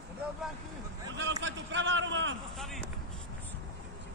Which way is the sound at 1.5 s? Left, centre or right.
Right.